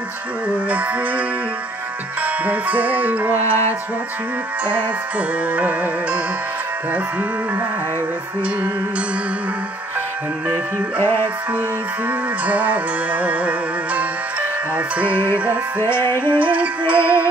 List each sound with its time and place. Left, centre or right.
0.5 s music: right
2.2 s music: right
5.5 s music: right
11.0 s music: left
12.1 s music: right
15.8 s music: left
16.3 s music: right